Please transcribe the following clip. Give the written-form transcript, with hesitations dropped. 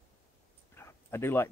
I do like